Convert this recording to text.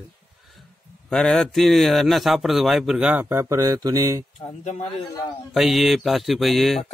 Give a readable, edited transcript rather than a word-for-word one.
வேறு ஏதாவது தீனி என்ன சாப்பிட்றதுக்கு வாய்ப்பு இருக்கா? பேப்பரு, துணி, அந்த மாதிரி by, plastic by.